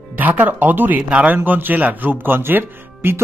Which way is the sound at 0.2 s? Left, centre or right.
Right.